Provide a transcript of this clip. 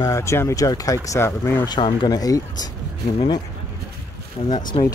Jammy Joe cakes out with me, which I'm going to eat in a minute. And that's me.